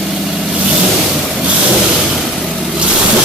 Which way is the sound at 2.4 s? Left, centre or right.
Centre.